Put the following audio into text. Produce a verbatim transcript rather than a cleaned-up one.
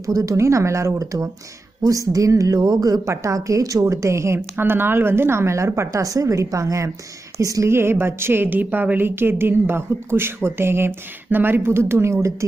புது துணி நம்ம எல்லாரும் உடுத்துவோம். உஸ் தின் லோகு பட்டாக்கே சோடுத்தே ஹே. அந்த நாள் வந்து நாம் எல்லாரும் பட்டாசு வெடிப்பாங்க. இஸ்லியே பச்சே தீபாவளி கே தின் பகுத் குஷ் ஹோத்தே ஹே. இந்த மாதிரி புது துணி உடுத்தி.